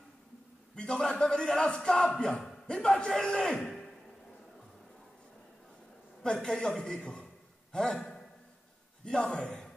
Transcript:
Vi dovrebbe venire la scabbia, imbecilli! Perché io vi dico, Yahweh.